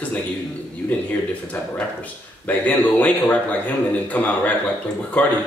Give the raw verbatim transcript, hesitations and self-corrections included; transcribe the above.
Cause nigga, you you didn't hear different type of rappers. Back then, Lil Wayne could rap like him and then come out and rap like Playboi Carti.